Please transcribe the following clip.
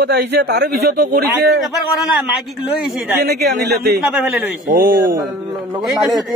আহিছে, তাৰে পিছতো কৰিছে। বেপাৰ কৰা নাই, মাইকীক লৈ আহিছে। কেনেকে আনিলে তে? নাপাই পেলাই লৈ আহিছে। অ। লগত।